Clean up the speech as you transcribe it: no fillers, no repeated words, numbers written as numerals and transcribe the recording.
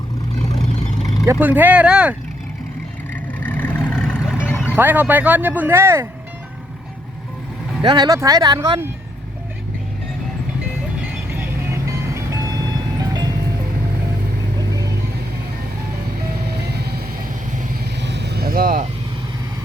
อย่าพึ่งเทเด้อ ถอยเข้าไปก่อน อย่าพึ่งเท เดี๋ยวให้รถไถดันก่อน แล้วก็